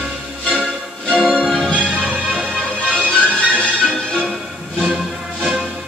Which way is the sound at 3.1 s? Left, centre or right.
Left.